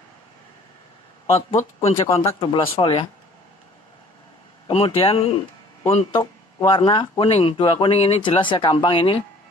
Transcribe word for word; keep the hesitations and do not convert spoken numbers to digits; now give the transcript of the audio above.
Output kunci kontak dua belas volt ya. Kemudian untuk warna kuning, dua kuning ini jelas ya, gampang ini.